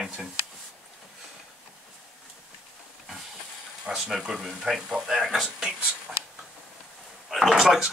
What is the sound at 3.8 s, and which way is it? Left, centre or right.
Speech, centre.